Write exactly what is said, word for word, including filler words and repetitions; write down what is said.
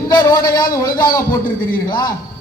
இந்த ரோடையாவது ஒழுங்காக போட்டிருக்கிறீர்களா?